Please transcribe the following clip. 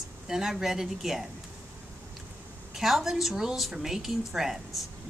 Then I read it again. Calvin's Rules for Making Friends.